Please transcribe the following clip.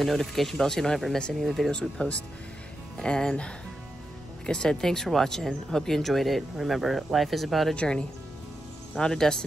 The notification bell so you don't ever miss any of the videos we post. And like I said, thanks for watching. Hope you enjoyed it. Remember, life is about a journey, not a destination.